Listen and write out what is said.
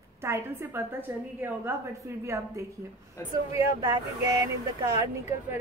Title से पता चल ही गया होगा, बट फिर भी आप देखिए। So we are back again in the car, निकल पड़े।